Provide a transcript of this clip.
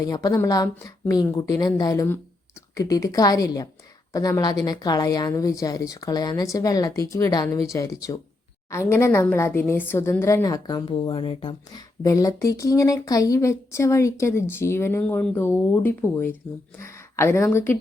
അപ്പോൾ നമ്മൾ ആ മീൻകുട്ടീനെ എന്തായാലും കിട്ടിയിട്ട് കാര്യമില്ല. അപ്പം നമ്മളതിനെ കളയാമെന്ന് വിചാരിച്ചു. കളയാന്ന് വെച്ചാൽ വെള്ളത്തേക്ക് വിടാമെന്ന് വിചാരിച്ചു. അങ്ങനെ നമ്മളതിനെ സ്വതന്ത്രനാക്കാൻ പോവാണ് കേട്ടോ. വെള്ളത്തേക്ക് ഇങ്ങനെ കൈ വെച്ച വഴിക്ക് അത് ജീവനും കൊണ്ട് ഓടിപ്പോവായിരുന്നു. അതിനെ നമുക്ക്.